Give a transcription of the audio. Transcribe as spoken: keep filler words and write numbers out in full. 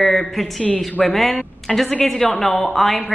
Petite women. And just in case you don't know, I'm